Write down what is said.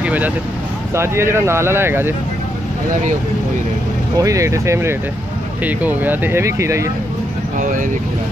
की वजह से। साजी, ये जो नाल वाला हैगा जी? ਇਹਦਾ ਵੀ ਉਹੀ ਰੇਟ। ਉਹੀ ਰੇਟ ਹੈ, ਸੇਮ ਰੇਟ ਹੈ। ਠੀਕ ਹੋ ਗਿਆ। ਤੇ ਇਹ ਵੀ ਖੀਰਾ ਹੀ ਹੈ? ਆਹੋ, ਇਹ ਵੀ ਖੀਰਾ।